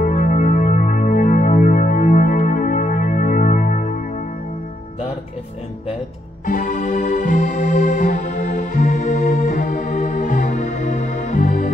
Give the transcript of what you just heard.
Dark FM pad.